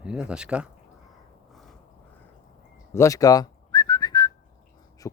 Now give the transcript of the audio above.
Nie, Zośka? Zośka!